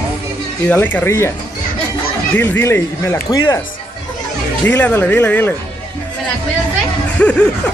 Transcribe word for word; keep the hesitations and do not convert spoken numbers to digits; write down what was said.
Y dale carrilla. Dile, dile, y me la cuidas. Dile, dile, dile, dile. ¿Me la cuidas, eh?